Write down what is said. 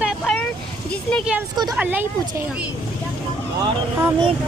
पर जिसने किया उसको तो अल्लाह ही पूछेगा। आमीन।